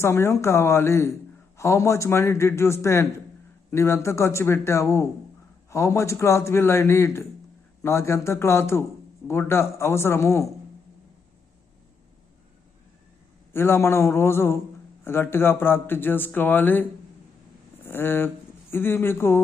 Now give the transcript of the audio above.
సమయం కావాలి. How much money did you spend? నీవెంత ఖర్చు పెట్టావు? How much cloth will I need? నాకెంత క్లాత్, గుడ్డ అవసరము? ఇలా మనం రోజు గట్టిగా ప్రాక్టీస్ చేసుకోవాలి. ఇది మీకు.